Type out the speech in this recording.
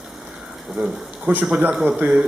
Хочу подякувати.